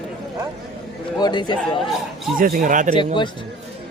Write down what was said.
Board తీసేసి. తీసేసి ఇంకా రాత్రి. Check post.